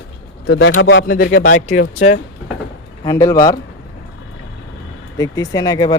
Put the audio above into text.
তো দেখাবো আপনাদেরকে বাইকটির হচ্ছে হ্যান্ডেল বার, দেখতেছেন একেবারে।